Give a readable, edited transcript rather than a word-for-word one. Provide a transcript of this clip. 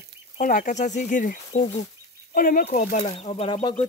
Ọ na-akachasị gịnị? Ụgụ. Ọ na-eme ka ọbara gbagote.